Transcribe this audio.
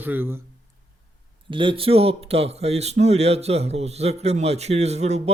Для цього птаха існує ряд загроз, зокрема через вирубання.